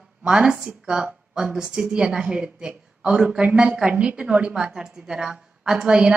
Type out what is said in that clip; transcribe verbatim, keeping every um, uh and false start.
ಮಾನಸಿಕ ಒಂದು ಸ್ಥಿತಿಯನ್ನ ಹೇಳುತ್ತೆ. ಅವರು ಕಣ್ಣಲ್ಲಿ ಕಣ್ಣಿಟ್ಟು ನೋಡಿ ಮಾತಾಡ್ತಿದ್ದಾರಾ ಅಥವಾ ಏನಾದ್ರು.